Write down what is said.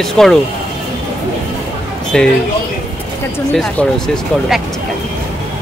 শেষ করো, শেষ করো, শেষ করো। প্র্যাকটিক্যালি।